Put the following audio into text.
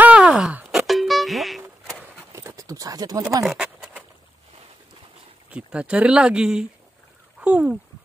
Yuk, kita tutup saja teman-teman. Kita cari lagi.